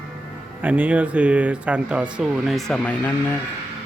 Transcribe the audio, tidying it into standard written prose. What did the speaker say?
อันนี้ก็คือการต่อสู้ในสมัยนั้นนะ